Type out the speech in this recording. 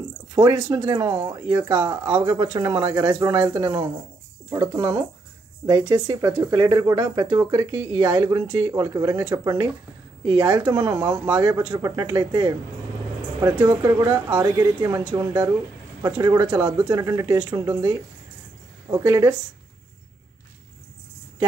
4 years నుంచి నేను ఈ యొక్క ఆవకాయ పచ్చడిని మన రైస్ బ్రౌన్ ఆయిల్తో నేను పడుతున్నాను. దయచేసి ప్రతి ఒక్క లీడర్ కూడా ప్రతి ఒక్కరికి ఈ ఆయిల్ గురించి వాళ్ళకి వివరంగా చెప్పండి. ఈ ఆయిల్తో మనం మాగాయ పచ్చడి పట్టినట్లయితే ప్రతి ఒక్కరు కూడా ఆరోగ్యరీత్యా మంచిగా ఉంటారు. పచ్చడి కూడా చాలా అద్భుతమైనటువంటి టేస్ట్ ఉంటుంది. Okay leaders.